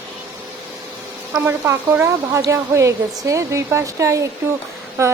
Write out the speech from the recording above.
আমার পাকোড়া ভাজা হয়ে গেছে, দুই পাশটায় একটু।